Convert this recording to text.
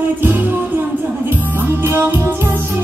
天我踮在梦中才。